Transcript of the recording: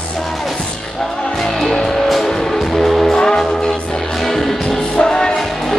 Sights climb, all the ways that you can find.